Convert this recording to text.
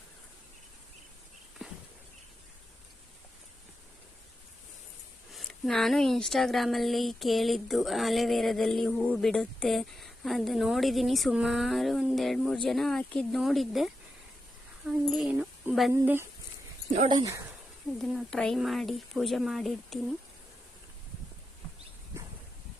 ನಾನು ಇನ್ಸ್ಟಾಗ್ರಾಮಲ್ಲಿ ಕೇಳಿದ್ದು ಅಲೋವೆರಾದಲ್ಲಿ ಹೂ ಬಿಡುತ್ತೆ ಅದು ನೋಡಿದ್ದೀನಿ. ಸುಮಾರು ಒಂದು 2-3 ಜನ ಹಾಕಿದ್ದು ನೋಡಿದ್ದೆ. ಹಾಗೆ ಏನು ಬಂದೆ ನೋಡೋಣ, ಇದನ್ನು ಟ್ರೈ ಮಾಡಿ ಪೂಜೆ ಮಾಡಿರ್ತೀನಿ.